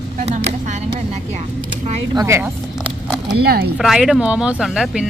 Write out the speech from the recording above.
നമ്മുടെ സാധനങ്ങൾ എന്നാക്കിയാ? ഫ്രൈഡ് മോമോസ് ഉണ്ട്. പിന്നെ.